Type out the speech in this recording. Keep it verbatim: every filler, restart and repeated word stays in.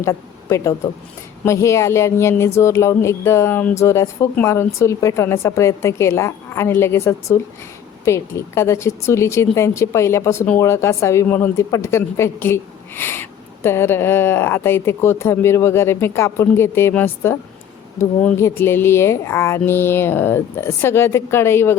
मिनटात पेटवतो. मग हे आले आणि यांनी जोर लावून एकदम जोरात फूक मारून चूल पेटवण्याचा प्रयत्न केला आणि लगेचच चूल पेटली. कदाचित चुलीची आणि त्यांची पहिल्यापासून ओळख असावी म्हणून ती पटकन पेटली. तर आता इथे कोथिंबीर वगैरे मी कापून घेते, मस्त धुवून घेतलेली आहे आणि सगळं ते कढई वगैरे.